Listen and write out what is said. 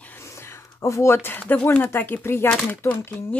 Вот, довольно-таки приятный, тонкий,